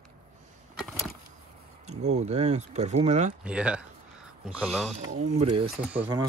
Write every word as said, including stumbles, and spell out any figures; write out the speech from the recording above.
Oh, damn, perfume, ¿verdad? Yeah, un cologne. Hombre, estas personas.